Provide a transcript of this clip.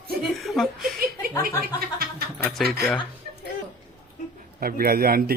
আচ্ছা, এটা আর বিরাজা আন্টি।